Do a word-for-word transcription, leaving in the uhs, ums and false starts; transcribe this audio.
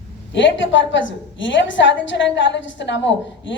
ఏంటి పర్పస్? ఏం సాధించడానికి ఆలోచిస్తున్నాము?